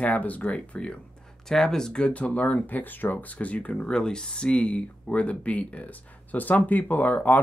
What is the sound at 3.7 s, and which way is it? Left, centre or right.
Speech, centre.